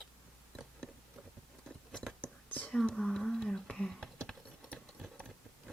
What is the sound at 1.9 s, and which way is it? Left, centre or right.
Whispering, centre.